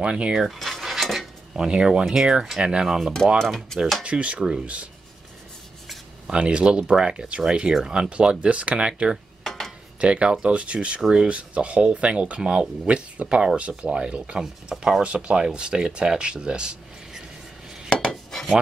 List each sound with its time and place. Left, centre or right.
0.0 s speech: centre
0.5 s cutlery: centre
3.3 s speech: centre
4.0 s speech: right
6.2 s speech: right
9.4 s a sound: centre
9.9 s speech: right
17.8 s dishes: centre